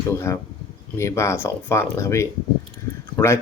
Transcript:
ดูครับ มีบ่าสองฝั่งนะครับพี่ ราย